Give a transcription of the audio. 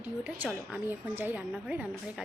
ভিডিওটা। চলো আমি এখন যাই রান্নাঘরে, রান্নাঘরে কাজ।